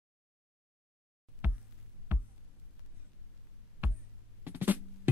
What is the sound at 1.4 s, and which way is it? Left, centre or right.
Music, right.